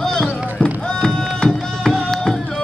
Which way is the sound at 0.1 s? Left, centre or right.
Centre.